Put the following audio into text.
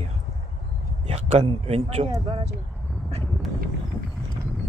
약간 왼쪽. 아니야, 말하지 마.